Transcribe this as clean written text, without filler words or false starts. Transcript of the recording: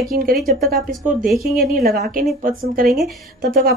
यकीन करिए जब तक आप इसको देखेंगे नहीं, लगा के नहीं पसंद करेंगे, तब तक।